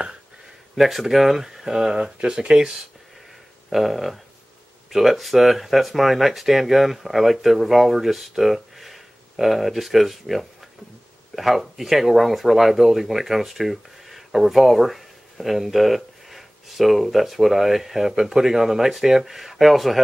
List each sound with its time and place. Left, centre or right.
0.7 s speech: centre
2.1 s speech: right
3.7 s speech: centre